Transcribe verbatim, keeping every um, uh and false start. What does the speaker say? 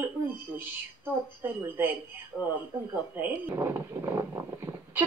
Însuși tot felul de uh, încăperi. Ce